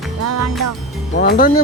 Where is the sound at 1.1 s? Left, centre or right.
Left.